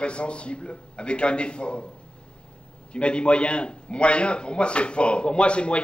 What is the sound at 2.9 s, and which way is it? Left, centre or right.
Speech, left.